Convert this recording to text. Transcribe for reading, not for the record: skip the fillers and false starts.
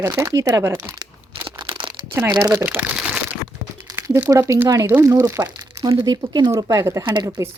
ಆಗುತ್ತೆ. ಈ ಥರ ಬರುತ್ತೆ, ಚೆನ್ನಾಗಿದೆ, 60 ರೂಪಾಯಿ. ಇದು ಕೂಡ ಪಿಂಗಾಣಿದು, 100 ರೂಪಾಯಿ. ಒಂದು ದೀಪಕ್ಕೆ 100 ರೂಪಾಯಿ ಆಗುತ್ತೆ, 100 ರುಪೀಸ್.